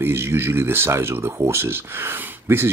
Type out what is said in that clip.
Is usually the size of the horses. This is